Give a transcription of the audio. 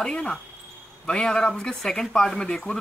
रही है ना। वहीं अगर आप उसके सेकंड पार्ट में देखो तो।